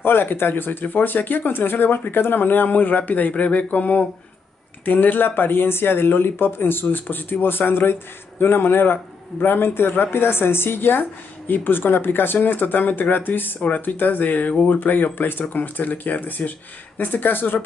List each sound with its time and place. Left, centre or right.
0.0 s speech: left